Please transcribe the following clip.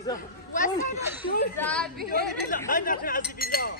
ወሰደ እግዚአብሔር። ቢላ።